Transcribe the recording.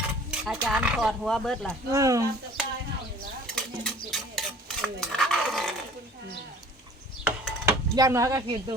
อาจารย์ถอดหัวเบิดล่ะ อย่างน้อยก็กินตรง